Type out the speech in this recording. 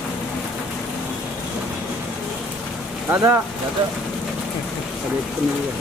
Ada. Ada. Ada.